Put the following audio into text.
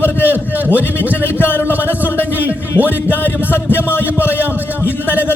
ഒരുമിച്ച് നിൽക്കാനുള്ള മനസ്സുണ്ടെങ്കിൽ ഒരു കാര്യം സത്യമായും പറയാം, ഇന്നലകൾ.